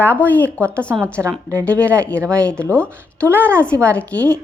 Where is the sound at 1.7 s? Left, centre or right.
Centre.